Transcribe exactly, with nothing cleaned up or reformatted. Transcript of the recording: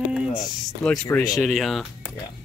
It looks pretty shitty, huh? Yeah.